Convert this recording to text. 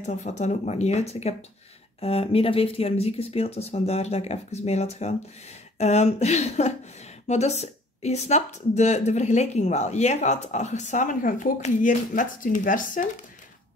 Of wat dan ook, maakt niet uit. Ik heb meer dan 15 jaar muziek gespeeld, dus vandaar dat ik even mee laat gaan. Maar dus, je snapt de vergelijking wel. Jij gaat samen gaan co-creëren met het universum.